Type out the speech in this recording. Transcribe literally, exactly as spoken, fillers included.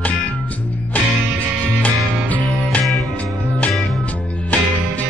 (no speech)